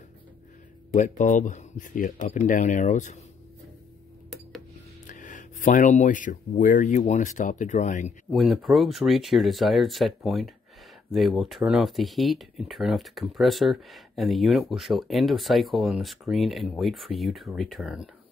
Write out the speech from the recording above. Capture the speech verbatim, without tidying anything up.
Wet bulb with the up and down arrows. Final moisture, where you want to stop the drying. When the probes reach your desired set point, they will turn off the heat and turn off the compressor, and the unit will show end of cycle on the screen and wait for you to return.